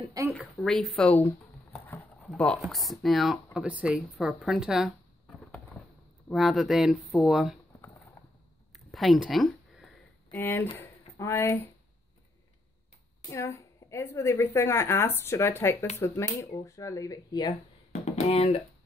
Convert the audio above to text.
An ink refill box. Now, obviously for a printer rather than for painting. And I, you know, as with everything, I asked, should I take this with me or should I leave it here? And